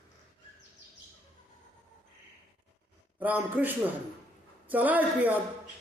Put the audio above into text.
रामकृष्ण हरी. चला ऐकूयात.